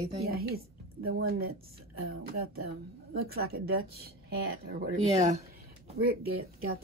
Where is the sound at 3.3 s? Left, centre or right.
Right.